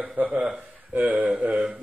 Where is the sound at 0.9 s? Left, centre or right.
Right.